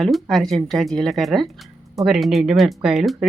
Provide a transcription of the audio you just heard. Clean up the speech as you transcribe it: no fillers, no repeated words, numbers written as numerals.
అర చెంచా జీలకర్ర, ఒక 2 ఎండుమిరపకాయలు,